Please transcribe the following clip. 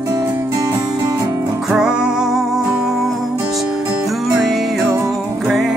Across the Rio Grande.